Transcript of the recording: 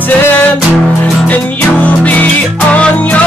And you will be on your